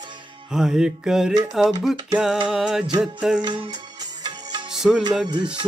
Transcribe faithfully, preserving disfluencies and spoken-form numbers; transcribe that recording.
हाय करे अब क्या जतन, सुलग।